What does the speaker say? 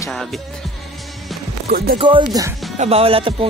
Chavit. Gold na gold! Bawal ata po.